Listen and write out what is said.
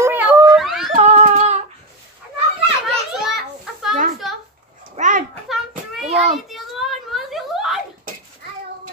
I found stuff. Brad. I found three. I need the other one. Where's the other one?